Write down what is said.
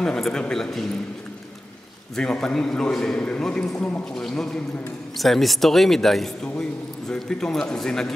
מדבר בלטינית, ועם הפנים לא אליהם, והם לא יודעים כלום מה קורה, הם לא יודעים. זה מסתורי מדי. מסתורי, ופתאום זה נגיד.